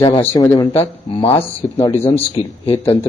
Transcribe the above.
भाषेमध्ये म्हणतात मास hypnotism skill. हे तंत्र.